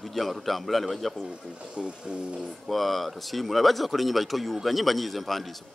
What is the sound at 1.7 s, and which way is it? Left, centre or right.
Speech, right.